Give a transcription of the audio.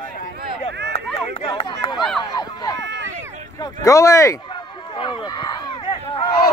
Goalie!